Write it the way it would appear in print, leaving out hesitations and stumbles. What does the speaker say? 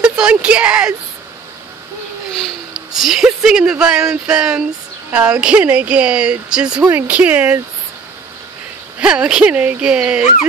Just one kiss! She's singing the Violent Femmes. How can I get just one kiss? How can I get